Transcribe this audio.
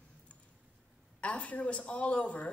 After it was all over,